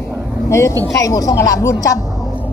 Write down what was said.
Đây là từng khay một xong là làm luôn trăm.